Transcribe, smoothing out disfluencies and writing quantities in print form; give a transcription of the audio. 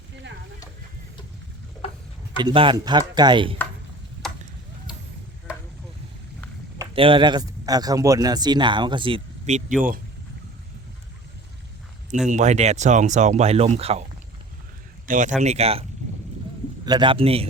เป็นบ้านพักไก่ แต่ว่าแล้วก็ข้างบนน่ะ สีหน้ามันก็สิปิดอยู่ หนึ่งบ่ให้แดดส่อง สองบ่ให้ลมเข้า แต่ว่าทางนี้ก็ระดับนี้